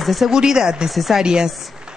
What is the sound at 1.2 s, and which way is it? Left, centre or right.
Speech, centre.